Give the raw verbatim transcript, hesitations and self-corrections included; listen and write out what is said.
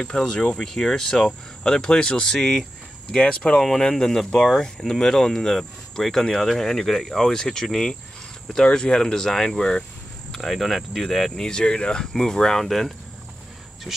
Pedals are over here, so other place you'll see gas pedal on one end, then the bar in the middle, and then the brake on the other hand. You're gonna always hit your knee. With ours, we had them designed where I don't have to do that, and easier to move around in. So